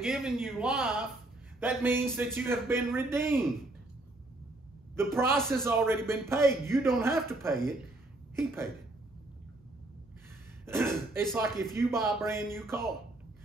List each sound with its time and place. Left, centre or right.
0.0 s a man's voice: centre
4.9 s a man's voice: centre
10.6 s a man's voice: centre